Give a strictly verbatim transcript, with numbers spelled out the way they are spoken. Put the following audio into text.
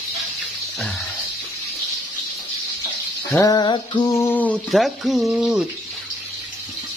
Aku takut.